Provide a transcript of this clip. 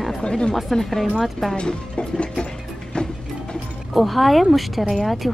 اكو عندهم أصلا فريمات بعد. وهاي مشترياتي.